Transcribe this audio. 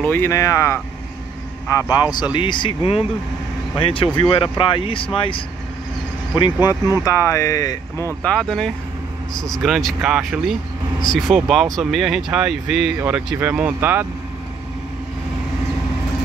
Aí, né, a balsa ali. Segundo a gente ouviu, era para isso, mas por enquanto não tá montada, né? Essas grandes caixas ali. Se for balsa mesmo, a gente vai ver a hora que tiver montado.